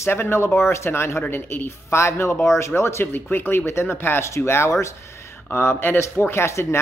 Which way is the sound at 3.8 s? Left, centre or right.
Left.